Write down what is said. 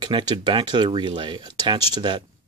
Connected back to the relay, attached to that